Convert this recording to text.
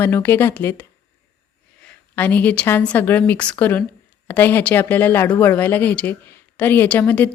मनुके घातलेत आणि हे छान सगळं मिक्स करून आता ह्याचे आपल्याला लाडू वळवायला घ्यायचे. तर याच्यामध्ये.